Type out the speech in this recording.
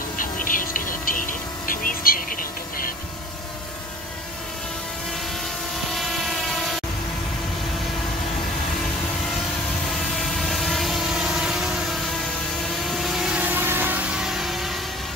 Point has been updated. Please check it on the map.